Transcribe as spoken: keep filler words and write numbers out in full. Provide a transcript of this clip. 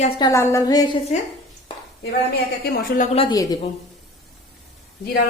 পেঁয়াজটা লাল লাল হয়ে এসেছে। এবার আমি এক একে মশলাগুলো দিয়ে দেব। জিরা।